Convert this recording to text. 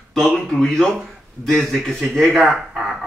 Todo incluido desde que se llega a